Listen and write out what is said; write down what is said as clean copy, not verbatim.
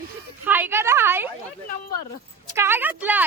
हाय का ना हाय? नंबर. काय घातला?